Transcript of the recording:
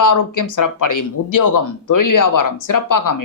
ஆரோக்கியம் சிறப்படையும். உத்தியோகம், தொழில் வியாபாரம் சிறப்பாக அமையும்.